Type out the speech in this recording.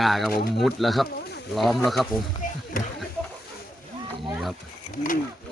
ครับผมมุดแล้วครับ ล้อมแล้วครับผม นี่ครับ